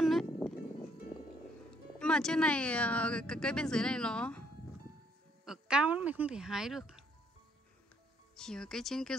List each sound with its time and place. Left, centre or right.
0.0 s music: centre
2.0 s speech: centre
8.4 s speech: centre